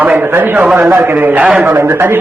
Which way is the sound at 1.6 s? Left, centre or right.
Right.